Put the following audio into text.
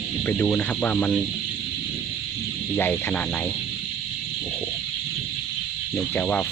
ไปดูนะครับว่ามัน ใหญ่ขนาดไหน โอ้โห เนื่องจากว่า